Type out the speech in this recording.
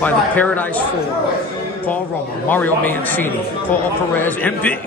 By the Paradise Four, Paul Roma, Mario Mancini, Paul Perez, and Big.